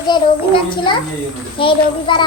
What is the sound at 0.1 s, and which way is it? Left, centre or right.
A child's voice, centre.